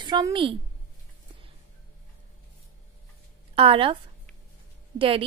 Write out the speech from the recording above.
From me. Aarav, Daddy.